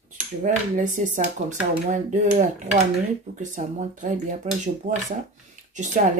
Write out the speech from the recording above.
Je vais laisser ça comme ça au moins 2 à 3 minutes pour que ça monte très bien. Après, je bois ça. Je suis à